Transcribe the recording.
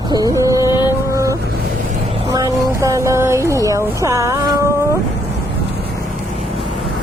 ถึง มันก็เลยเหี่ยวเฉา